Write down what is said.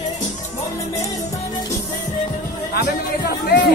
अबे मेरे तरफ से।